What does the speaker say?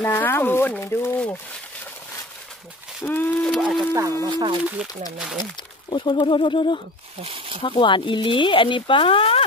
น้ำ ทุกคนนี่ดู บ่เอากระต่างมาผ่าคลิปนั่นนะเด้อ โอ้โถโถโถโถโถ ผักหวานอีหลี อันนี้ป้า